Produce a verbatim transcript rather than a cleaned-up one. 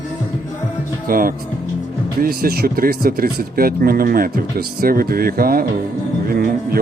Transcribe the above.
Так, тисяча триста тридцять п'ять міліметрів. Тобто це видвіга, він.